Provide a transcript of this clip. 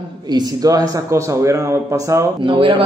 Y si todas esas cosas hubieran pasado, no hubiera